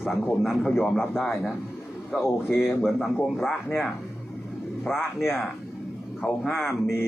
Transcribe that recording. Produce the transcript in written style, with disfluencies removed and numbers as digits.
สังคมนั้นเขายอมรับได้นะ ก็โอเคเหมือนสังคมพระเนี่ย เขาห้ามมี